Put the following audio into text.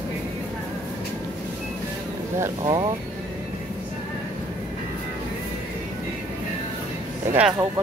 Is that all? They got a whole bunch.